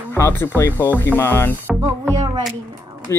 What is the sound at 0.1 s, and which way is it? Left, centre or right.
Music, left.